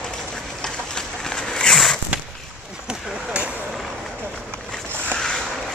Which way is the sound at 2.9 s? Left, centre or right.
Right.